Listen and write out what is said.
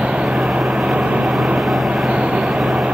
(no speech)